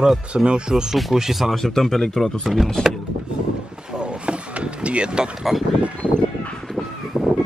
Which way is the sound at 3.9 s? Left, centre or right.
Right.